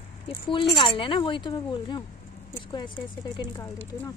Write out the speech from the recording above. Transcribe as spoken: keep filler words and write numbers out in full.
ये फूल निकालना है ना, वही तो मैं बोल रही हूँ। इसको ऐसे ऐसे करके निकाल देती हूँ ना।